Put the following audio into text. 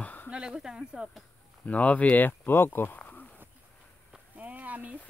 No le gustan en sopa. No, sí, es poco. A mí sí.